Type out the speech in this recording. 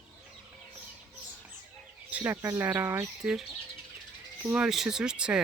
Çiləpərlərə aiddir. Bunlar iki cür çiçək.